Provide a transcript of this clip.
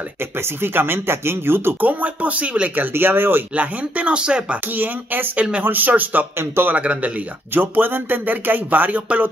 Específicamente aquí en YouTube. ¿Cómo es posible que al día de hoy la gente no sepa quién es el mejor shortstop en todas las Grandes Ligas? Yo puedo entender que hay varios peloteros